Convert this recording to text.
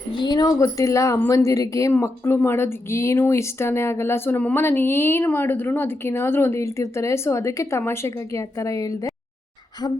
ಏನೋ ಗೊತ್ತಿಲ್ಲ, ಅಮ್ಮಂದಿರಿಗೆ ಮಕ್ಕಳು ಮಾಡೋದು ಏನೂ ಇಷ್ಟನೇ ಆಗಲ್ಲ. ಸೊ ನಮ್ಮಮ್ಮ ನಾನು ಏನು ಮಾಡಿದ್ರು ಅದಕ್ಕೇನಾದರೂ ಒಂದು ಹೇಳ್ತಿರ್ತಾರೆ. ಸೊ ಅದಕ್ಕೆ ತಮಾಷೆಗಾಗಿ ಆ ಥರ ಹೇಳಿದೆ. ಹಬ್ಬ.